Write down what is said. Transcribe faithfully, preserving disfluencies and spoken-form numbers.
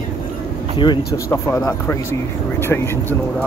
If you're into stuff like that, crazy rich Asians and all that.